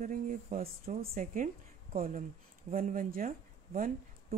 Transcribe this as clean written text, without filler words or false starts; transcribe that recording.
करेंगे, first row second column, 1 1 जा 1, 2।